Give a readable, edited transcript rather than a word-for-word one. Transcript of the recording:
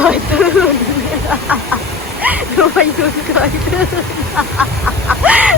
ยตื้น ดูพะยูนเกยตื้น